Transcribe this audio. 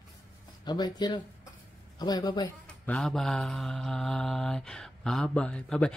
Bye bye, Cil. Bye bye, bye bye. Bye bye. Bye bye, bye bye.